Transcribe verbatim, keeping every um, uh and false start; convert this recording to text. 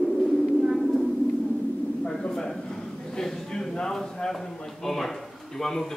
All right, come back. Okay, just do now. Just have him like. Omar, you wanna move the